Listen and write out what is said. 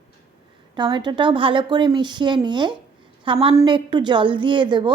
টমেটোটাও ভালো করে মিশিয়ে নিয়ে সামান্য একটু জল দিয়ে দেব।